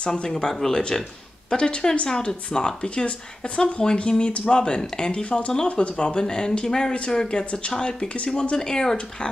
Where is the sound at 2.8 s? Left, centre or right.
Left.